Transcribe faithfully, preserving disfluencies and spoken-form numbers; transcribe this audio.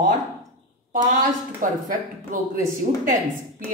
Past perfect progressive tense. P.